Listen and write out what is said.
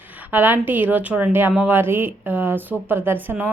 అలాంటి ఈరోజు చూడండి అమ్మవారి సూపర్ దర్శనం.